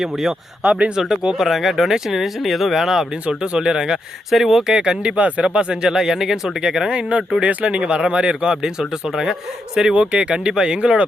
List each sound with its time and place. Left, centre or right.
0.0 s speech: centre
0.6 s speech: right
0.9 s speech: centre
1.4 s speech: centre
3.1 s speech: right
4.3 s speech: centre
4.7 s speech: right
7.1 s speech: right
8.8 s speech: centre
9.9 s speech: right